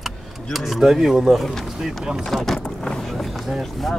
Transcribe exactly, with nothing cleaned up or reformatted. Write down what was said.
Сдави его нахуй. Стоит прям сзади.